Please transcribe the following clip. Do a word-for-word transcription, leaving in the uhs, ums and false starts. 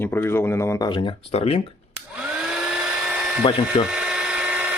Імпровізоване навантаження Starlink. Бачимо, що